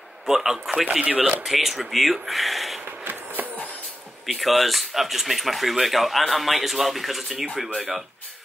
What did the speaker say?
But I'll quickly do a little taste review because I've just mixed my pre-workout, and I might as well because it's a new pre-workout.